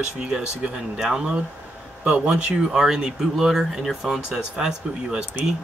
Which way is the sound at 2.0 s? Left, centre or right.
Right.